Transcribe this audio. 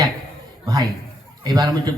ভাই, এবার আমি একটু।